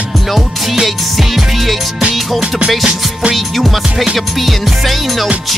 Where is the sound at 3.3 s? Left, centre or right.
Centre.